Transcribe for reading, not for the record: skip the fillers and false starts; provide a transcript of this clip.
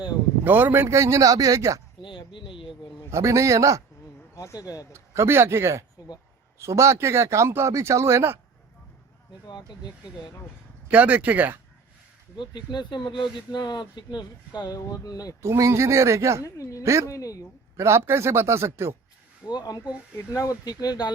Government का engine अभी है क्या? नहीं, अभी नहीं है गवर्नमेंट। अभी नहीं है ना? आके गया था। कभी आके गए? सुबह। सुबह आके गया। काम तो अभी चालू है ना? नहीं तो आके देख के गया ना वो। क्या देख के गया? जो थिकनेस है, मतलब जितना थिकनेस का है वो नहीं। तुम इंजीनियर है क्या? नहीं, इंजीनियर फिर? मैं नहीं हूँ। फिर आप कैसे बता सकते हो? वो हमको इतना वो थिकनेस डाल।